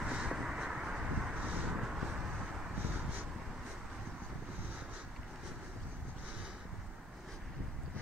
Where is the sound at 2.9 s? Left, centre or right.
Right.